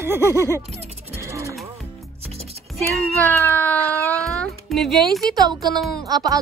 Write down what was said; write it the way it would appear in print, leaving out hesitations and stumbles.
Simba! Mais viens ici, toi, huwag ka nang.